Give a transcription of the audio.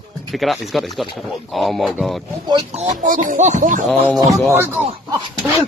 Pick it up. He's got it. He's got it. He's got it. Oh my God. Oh my God, Michael. Oh my God.